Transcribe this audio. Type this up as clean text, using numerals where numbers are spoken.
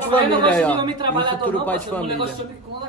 Família aí, ó. Homem trabalhador, não, futuro pai de família. Mulher gosta de homem que